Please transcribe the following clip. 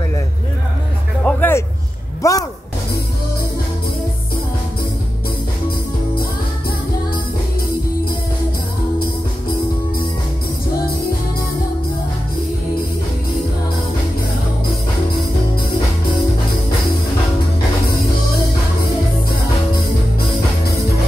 Okay, bang!